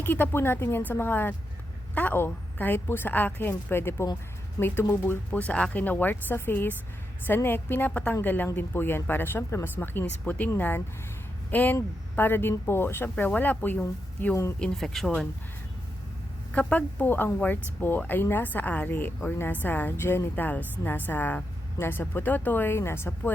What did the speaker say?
Kita po natin yan sa mga tao. Kahit po sa akin, pwede pong may tumubo po sa akin na wart sa face, sa neck, pinapatanggal lang din po yan para syempre mas makinis po tingnan. And para din po, syempre wala po yung infection. Kapag po ang warts po ay nasa ari or nasa genitals, nasa putotoy, nasa puwet,